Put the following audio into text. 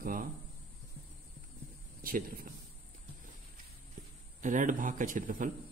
का क्षेत्रफल, रेड भाग का क्षेत्रफल।